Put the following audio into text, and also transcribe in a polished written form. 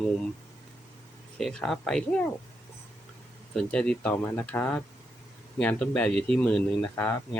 มุม โอเคครับ ไปแล้ว สนใจติดต่อมานะครับ งานต้นแบบอยู่ที่10,000นะครับ